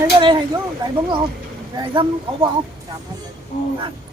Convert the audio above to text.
ให้ก็ได้ให้อยู่ไหนบ้างเอาไหนทำเขาบ่เอา 3,000 เลย นั่น